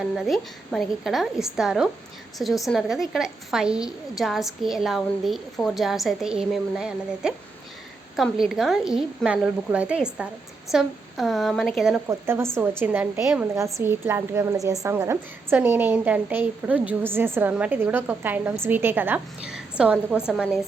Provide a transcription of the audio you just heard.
అన్నది మనకి ఇక్కడ ఇస్తారు. సో చూస్తున్నారు కదా, ఇక్కడ 5 జార్స్కి ఎలా ఉంది, 4 జార్స్ అయితే ఏమేమి ఉన్నాయి అన్నది అయితే కంప్లీట్గా ఈ మాన్యువల్ బుక్లో అయితే ఇస్తారు. సో మనకి ఏదైనా కొత్త వస్తువు వచ్చిందంటే ముందుగా స్వీట్ లాంటివి ఏమైనా చేస్తాం కదా. సో నేనేంటంటే ఇప్పుడు జ్యూస్ చేస్తున్నాను అనమాట. ఇది కూడా ఒక కైండ్ ఆఫ్ స్వీటే కదా, సో అందుకోసం అనేసి.